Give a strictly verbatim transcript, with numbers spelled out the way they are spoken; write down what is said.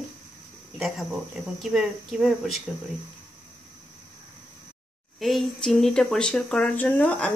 দেখাবো এবং কিভাবে কিভাবে পরিষ্কার করি। এই চিমনিটা পরিষ্কার করার জন্য আমি।